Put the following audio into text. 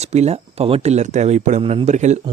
ஹெச்பியில் power tiller தேவைப்படும் நண்பர்கள்.